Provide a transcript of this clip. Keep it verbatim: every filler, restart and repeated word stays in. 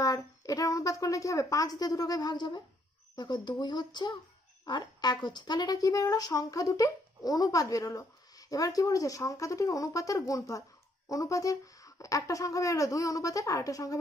আর এটার অনুপাত করলে কি হবে? পাঁচ দিয়ে দুটোকে ভাগ যাবে। দেখো দুই হচ্ছে আর এক হচ্ছে, তাহলে এটা কি বেরোলো? সংখ্যা দুটির অনুপাত বেরোলো। এবার কি বলেছে? সংখ্যা দুটির অনুপাতের গুণফল। অনুপাতের একটা সংখ্যা বেরোলো দুই অনুপাতের, আর একটা সংখ্যা।